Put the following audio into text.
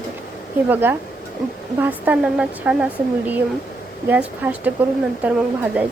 हे बघा, भाजताना ना छान असं medium gas fast करून नंतर मग भाजायचं.